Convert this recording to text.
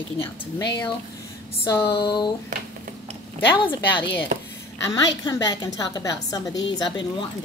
Taking out to mail. So that was about it. I might come back and talk about some of these. I've been wanting